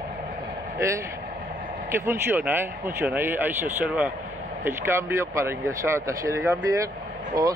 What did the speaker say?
Que funciona, funciona. Ahí se observa el cambio para ingresar a Talleres Gambier o